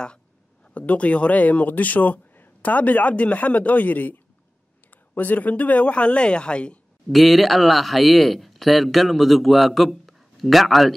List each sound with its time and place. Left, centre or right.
0.7 s speech: left
7.1 s speech: centre